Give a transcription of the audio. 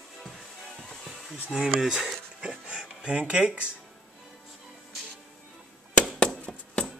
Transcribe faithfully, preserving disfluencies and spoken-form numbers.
His name is Pancakes.